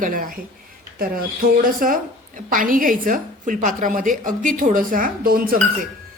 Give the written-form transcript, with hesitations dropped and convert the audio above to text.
Colour आहे. तर थोडंसं पाणी घ्यायचं फुलपात्रामध्ये, अगदी थोडंसं, 2 चमचे.